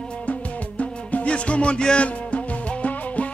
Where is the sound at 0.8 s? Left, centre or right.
Left.